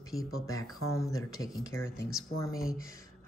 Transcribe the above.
People back home that are taking care of things for me.